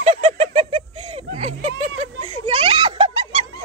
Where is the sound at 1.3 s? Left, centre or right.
Centre.